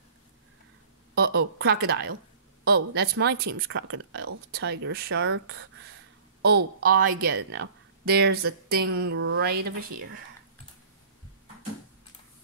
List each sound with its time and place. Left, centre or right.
1.1 s a woman's voice: right